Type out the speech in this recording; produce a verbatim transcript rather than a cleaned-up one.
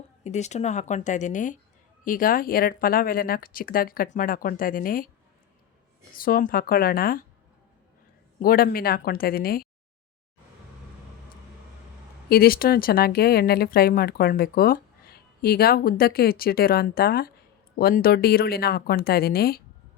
ಇದಿಷ್ಟನ್ನು ಹಾಕ್ಕೊಳ್ತಾ ಇದ್ದೀನಿ. ಈಗ ಎರಡು ಪಲಾವ್ ಎಲೆನ ಚಿಕ್ಕದಾಗಿ ಕಟ್ ಮಾಡಿ ಹಾಕ್ಕೊಳ್ತಾ ಇದ್ದೀನಿ. ಸೋಂಪು ಹಾಕ್ಕೊಳ್ಳೋಣ. ಗೋಡಂಬಿನ ಹಾಕ್ಕೊಳ್ತಾ ಇದ್ದೀನಿ. ಇದಿಷ್ಟನ್ನು ಚೆನ್ನಾಗಿ ಎಣ್ಣೆಯಲ್ಲಿ ಫ್ರೈ ಮಾಡ್ಕೊಳ್ಬೇಕು. ಈಗ ಉದ್ದಕ್ಕೆ ಹೆಚ್ಚಿಟ್ಟಿರುವಂಥ ಒಂದು ದೊಡ್ಡ ಈರುಳ್ಳಿನ ಹಾಕ್ಕೊಳ್ತಾ ಇದ್ದೀನಿ.